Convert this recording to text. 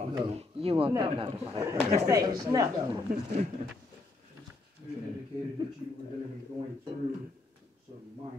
No. You won't get notified. Just say no. You indicated that you were gonna be going through some minor.